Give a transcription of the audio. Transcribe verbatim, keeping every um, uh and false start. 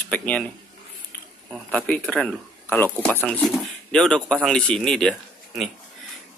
Speknya nih. Oh, tapi keren loh kalau aku pasang di sini. Dia udah aku pasang di sini dia. Nih.